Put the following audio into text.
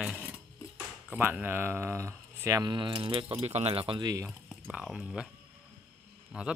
Các bạn xem có biết con này là con gì không? Bảo mình với. Nó rất.